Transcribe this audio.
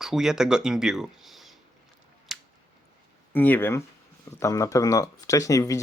Czuję tego imbiru. Nie wiem, tam na pewno wcześniej.